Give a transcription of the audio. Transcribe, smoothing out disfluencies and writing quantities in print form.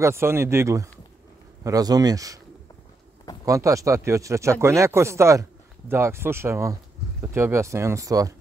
Su oni digli. Razumiješ? Kontaš šta ti hoću reći? Ako je neko star, da, slušaj malo, da ti objasnim jednu stvar.